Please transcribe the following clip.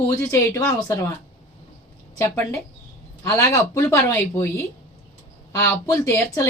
పూజ చేయటం అవసరమా చెప్పండి? అలాగ అప్పుల పరం అయిపోయి ఆ అప్పులు తీర్చలే.